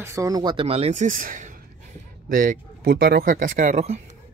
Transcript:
Son guatemalensis de pulpa roja, cáscara roja.